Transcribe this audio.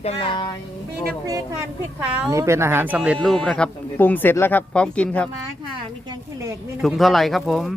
จำหน่าย มีน้ำพริกค่ะพริกเผา อันนี้เป็นอาหารสำเร็จรูปนะครับ ปรุงเสร็จแล้วครับ พร้อมกินครับ มาค่ะ มีแกงขี้เหล็กมีน้ำ ถุงเท่าไหร่ครับผม